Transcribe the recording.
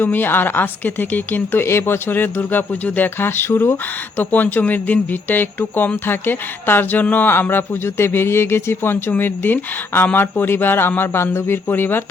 আর আজকে থেকেই কিন্তু এবছরের দুর্গাপুজো দেখা শুরু। তো পঞ্চমীর দিন ভিড়টা একটু কম থাকে, তার জন্য আমরা পুজোতে বেরিয়ে গেছি পঞ্চমীর দিন, আমার পরিবার, আমার বান্ধবীর পরিবার।